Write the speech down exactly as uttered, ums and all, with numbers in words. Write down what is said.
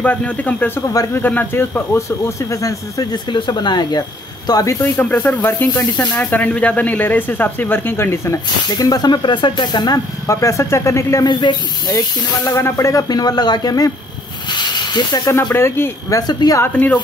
बात नहीं होती, कंप्रेसर को वर्क भी करना चाहिए उस उस उस एफिशिएंसी से जिसके लिए उसे बनाया गया। तो अभी तो ये compressor working condition है, करंट भी ज़्यादा नहीं ले रहे, इस हिसाब से वर्किंग कंडीशन है। लेकिन बस हमें प्रेशर चेक करना है और प्रेशर चेक करने के लिए हमें इस पर एक, एक पिन वाल लगाना पड़ेगा। पिन वाल लगा के हमें ये चेक करना पड़ेगा कि वैसे तो ये हाथ नहीं रोक।